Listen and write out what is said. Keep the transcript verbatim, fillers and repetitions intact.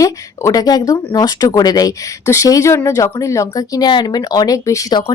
ওটাকে একদম নষ্ট করে দেয়। তো সেই জন্য যখনই লঙ্কা কিনে আনবেন অনেক বেশি, তখন।